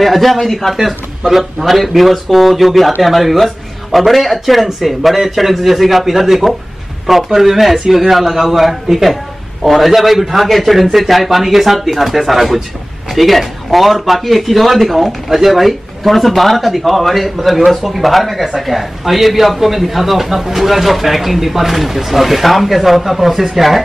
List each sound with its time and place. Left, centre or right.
0.0 s speech: centre
0.7 s speech: centre
8.9 s a sound: centre
9.7 s speech: centre